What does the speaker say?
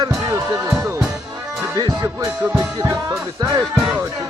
Сергію, ти не став. Тобі ще вуйко Микита, пам'ятаєш старого чи